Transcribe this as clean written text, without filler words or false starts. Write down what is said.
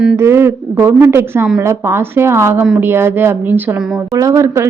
வந்து கவர்மெண்ட் எக்ஸாமில் பாஸே ஆக முடியாது அப்படின்னு சொல்லும்போது புலவர்கள்.